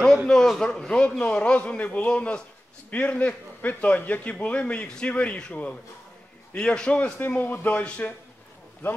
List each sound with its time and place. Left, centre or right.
0.3 s a man's voice: centre